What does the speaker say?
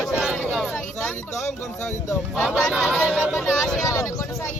కొనసాగిద్దాం, కొనసాగిద్దాం. ఆశయాలను.